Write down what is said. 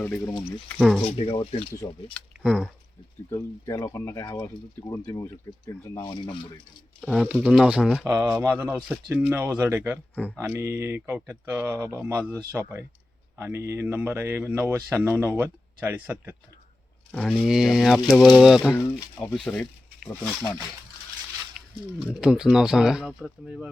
ओझर्डेकर म्हणून आहेत. कवठे गावात त्यांचं शॉप आहे. तिथं त्या लोकांना काय हवं असेल तर तिकडून ते मिळू शकते. त्यांचं नाव आणि नंबर आहे. तुमचं नाव सांगा. माझं नाव सचिन ओझर्डेकर आणि कवठ्यात माझं शॉप आहे आणि नंबर आहे 9096904077. आणि आपल्याबरोबर आता ऑफिसर आहेत प्रथमेश मांढरे. तुमचं नाव सांगा. नाव प्रथमेश.